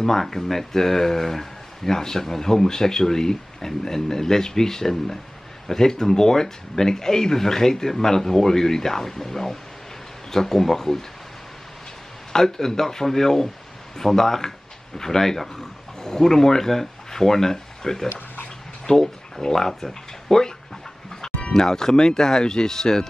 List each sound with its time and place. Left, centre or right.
0.2 s speech: centre
12.3 s speech: centre
18.9 s speech: left
19.5 s speech: centre
21.2 s a sound: centre
21.5 s speech: centre